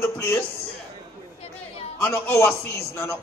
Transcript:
The place. And our season and.